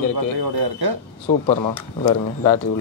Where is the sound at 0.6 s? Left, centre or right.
Right.